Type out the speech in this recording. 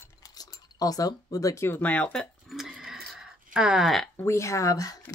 Also, would look cute with my outfit. We have